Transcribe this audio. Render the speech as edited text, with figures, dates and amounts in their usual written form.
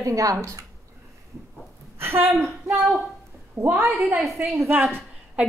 Out. Now, why did I think that a